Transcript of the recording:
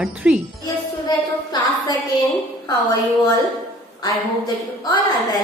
3. Dear students of class second, how are you all? I hope that you all are well.